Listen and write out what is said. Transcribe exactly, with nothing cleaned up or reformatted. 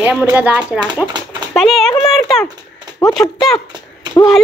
मेरा मुर्गा दांत चला के पहले एक मारता, वो थकता, वो।